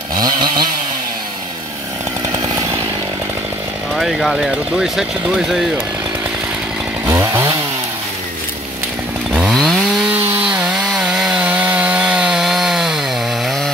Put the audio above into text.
Aí, galera, o 272 aí, ó.